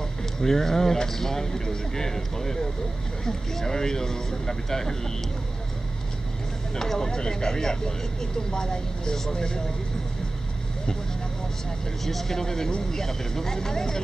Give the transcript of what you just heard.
We are out. Mal, que no sé qué, joder. Que se ha bebido la mitad de los cócteles que había, joder. Y tumbada ahí en el suelo. Bueno, una cosa. Pero si es que no bebe nunca, pero no bebe nunca.